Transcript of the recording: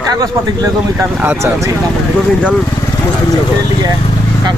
কাগজপাতি গুলো, জমির কাগজ। আচ্ছা। গোবিন্দাল মুসলিম। লিগে।